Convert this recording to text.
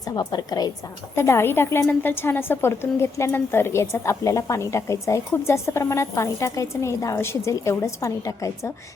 वापर करायचा. तर डाळी टाकल्यानंतर छान असं परतून घेतल्यानंतर याच्यात आपल्याला पाणी टाकायचं आहे. खूप जास्त प्रमाणात पाणी टाकायचं नाही, डाळ शिजेल एवढंच पाणी टाकायचं.